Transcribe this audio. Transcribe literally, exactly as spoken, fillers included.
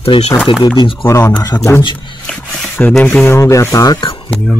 treizeci și șapte de dinți coroana și atunci da. Să vedem pinionul de atac.